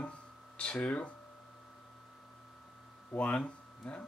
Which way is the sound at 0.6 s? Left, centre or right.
Left.